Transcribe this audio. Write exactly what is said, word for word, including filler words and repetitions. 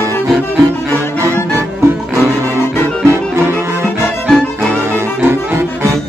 (no speech)